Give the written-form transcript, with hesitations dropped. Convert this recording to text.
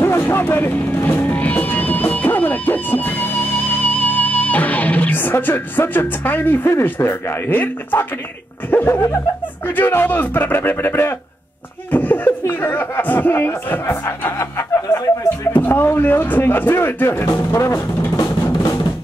Here I come, baby. Coming to get you. Such a tiny finish there, guy. Hit it, fucking hit it. You're doing all those. Tink. That's like my signature. Oh, little tink. Do it, do it. Whatever.